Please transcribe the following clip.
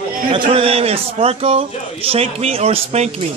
My Twitter name is Sparko, Shank Me or Spank Me.